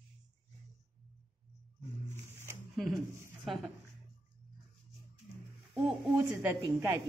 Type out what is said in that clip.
屋子的顶盖。